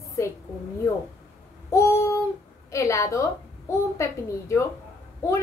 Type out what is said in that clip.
Se comió un helado, un pepinillo, una